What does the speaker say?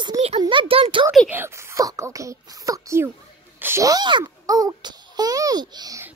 Me, I'm not done talking. Fuck, okay. Fuck you. Damn, okay.